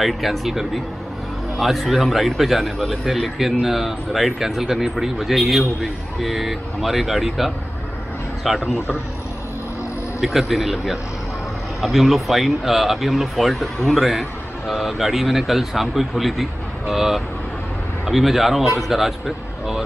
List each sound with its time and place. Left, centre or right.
0.0 s speech: centre
10.2 s speech: centre